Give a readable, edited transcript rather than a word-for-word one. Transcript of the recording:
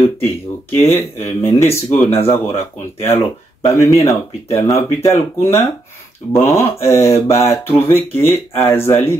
Te, ok, mais nde sikoyo naza koraconter. Alors bamemi ye na hôpital. Na hôpital kuna, bon, batrouve ke azali.